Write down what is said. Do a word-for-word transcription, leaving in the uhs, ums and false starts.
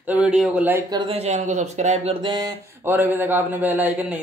तो वीडियो को लाइक कर दें, चैनल को सब्सक्राइब कर दें और अभी तक आपने बेल आइकन नहीं।